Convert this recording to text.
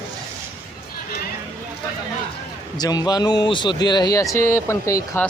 જમવાનું શોધી રહ્યા છે, પણ કંઈ ખાસ.